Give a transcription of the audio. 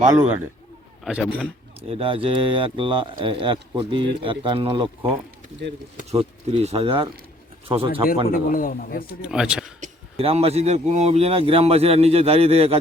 বালুরঘাটে। আচ্ছা। এটা আছে 1,51,36,656 টাকা। আচ্ছা। গ্রামবাসীদের কোনো অভিযোগ না, গ্রামবাসীরা নিজে দাঁড়িয়ে থেকে কাজ।